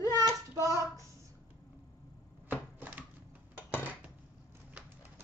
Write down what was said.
Last box.